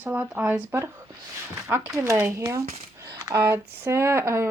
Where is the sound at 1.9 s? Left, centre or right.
Right.